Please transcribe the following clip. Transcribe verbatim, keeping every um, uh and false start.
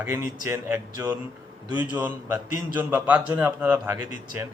নিচ্ছেন, একজন, দুইজন বা তিনজন বা পাঁচজনে আপনারা ভাগে দিচ্ছেন।